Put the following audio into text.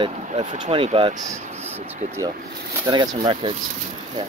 For 20 bucks, it's a good deal. Then I got some records. Yeah.